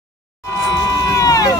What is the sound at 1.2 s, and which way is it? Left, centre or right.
Vehicle, left.